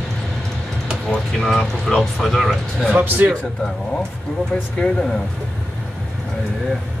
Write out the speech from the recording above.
Vou aqui na procurar Autofly Direct. Flap zero. É, por que Que você tá off? Curva pra esquerda mesmo. Aê.